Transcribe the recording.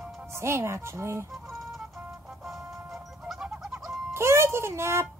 Same, actually. Can I take a nap?